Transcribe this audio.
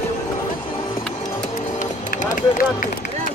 Grazie, grazie.